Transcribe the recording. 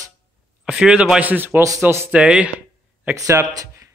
A few of the devices will still stay, except